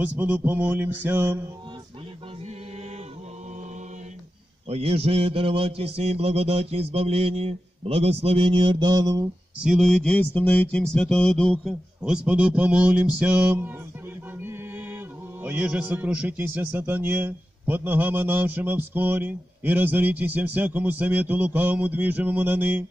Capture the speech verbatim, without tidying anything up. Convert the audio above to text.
Господу помолимся. Господи, помилуй. О еже дароватися им благодати избавление, благословение Иорданову, силу и действом наитим Святого Духа, Господу помолимся. Господи, помилуй. О еже сокрушитеся сатане под ногама нашима вскоре, и разоритеся всякому совету лукавому, движимому на ны.